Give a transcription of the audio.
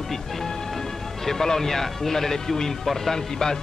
Cefalonia, una delle più importanti basi.